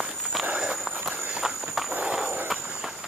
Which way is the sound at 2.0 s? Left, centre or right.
Centre.